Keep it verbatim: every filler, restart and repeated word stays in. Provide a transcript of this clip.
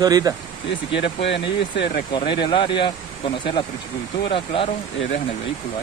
Ahorita. Sí, si quiere pueden irse, recorrer el área, conocer la truchicultura, claro, eh, dejan el vehículo ahí.